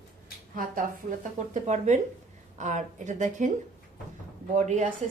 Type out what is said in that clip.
হাতা ফুলাতা করতে পারবেন। আর এটা দেখেন বডি আছে।